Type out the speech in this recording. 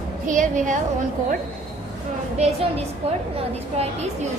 Here we have one code. Based on this code, this project is used.